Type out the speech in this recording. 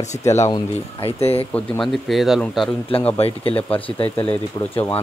పరిస్థితి ఎలా ఉంది? అయితే కొద్దిమంది పేదలు ఉంటారు, ఇంట్లో బయటికి వెళ్ళే పరిస్థితి అయితే లేదు. ఇప్పుడు వచ్చే వాన.